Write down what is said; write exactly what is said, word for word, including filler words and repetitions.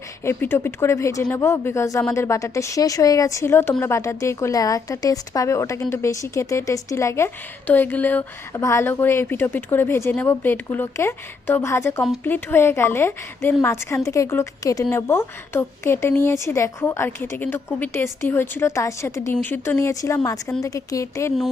এপিট ওপিট করে ভেজে নেবো, because আমাদের বাটারটা শেষ হয়ে গেছিলো। তোমরা বাটার দিয়ে করলে আর একটা টেস্ট পাবে, ওটা কিন্তু বেশি খেতে টেস্টি লাগে। তো এগুলো ভালো করে এপিট ওপিট করে ভেজে নেব ব্রেডগুলোকে। তো ভাজা কমপ্লিট হয়ে গেলে দেন মাঝখান থেকে এগুলোকে কেটে নেব। তো কেটে নিয়েছি দেখো, আর খেতে কিন্তু খুবই টেস্টি হয়েছিল। তার সাথে ডিম সিদ্ধ নিয়েছিলাম, মাঝখান থেকে কেটে নুন।